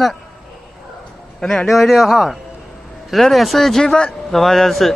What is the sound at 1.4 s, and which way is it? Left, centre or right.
Speech, centre.